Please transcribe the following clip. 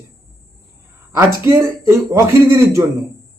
আজকের এই অখিলগিরির জন্য।